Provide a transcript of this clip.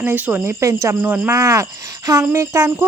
ในส่วนนี้เป็นจำนวนมาก หากมีการควบ